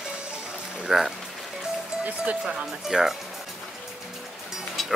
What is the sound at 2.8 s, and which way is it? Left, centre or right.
Speech, centre.